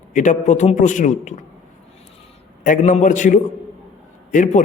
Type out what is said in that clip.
এটা প্রথম প্রশ্নের উত্তর, 1 নম্বর ছিল। এরপরে।